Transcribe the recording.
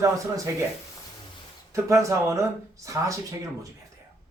33개, 특판사원은 43개를 모집해야 돼요.